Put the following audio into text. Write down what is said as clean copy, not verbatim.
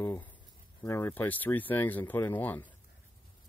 We're going to replace three things and put in one.